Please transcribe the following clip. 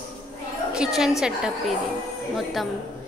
Kitchen setup ఇది మొత్తం.